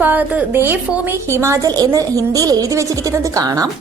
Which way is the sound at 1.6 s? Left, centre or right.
Right.